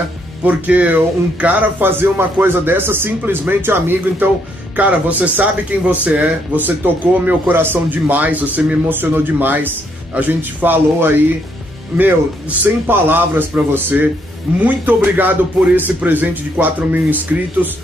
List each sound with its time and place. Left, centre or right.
0.4 s a man's voice: right
4.7 s speech: right
12.8 s a man's voice: right